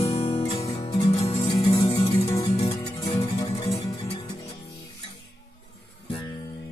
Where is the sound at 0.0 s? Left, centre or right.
Left.